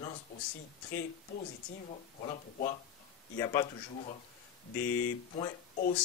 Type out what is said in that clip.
Aussi très positive. Voilà pourquoi il n'y a pas toujours des points aussi.